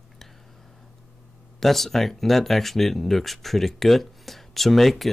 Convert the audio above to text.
That actually looks pretty good. To make